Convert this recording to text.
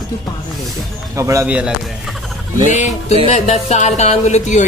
तू पागल हो गया। कपड़ा भी अलग है। ले तुमने 10 साल का आंगुल।